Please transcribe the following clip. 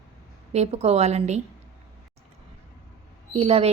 వేపుకోవాలండి. ఇలా.